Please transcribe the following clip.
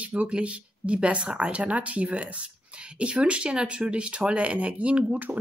Wirklich die bessere Alternative ist. Ich wünsche dir natürlich tolle Energien, gute